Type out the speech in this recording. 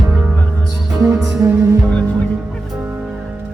지킬 테니.